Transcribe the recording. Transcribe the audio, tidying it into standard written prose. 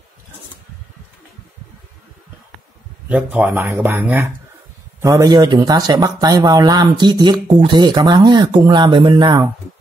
Rất thoải mái các bạn nha. Rồi bây giờ chúng ta sẽ bắt tay vào làm chi tiết cụ thể các bạn nhé, cùng làm với mình nào.